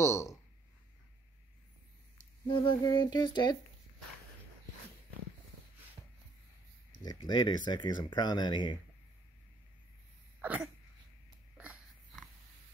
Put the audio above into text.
No longer interested. Like later, suckers, I'm crawling out of here.